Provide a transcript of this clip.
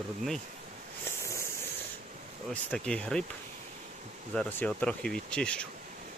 Брудний. Ось такий гриб. Зараз його трохи відчищу.